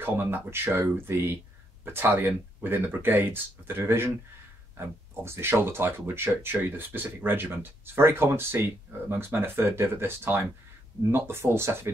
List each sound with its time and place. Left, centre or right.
0.0 s speech: right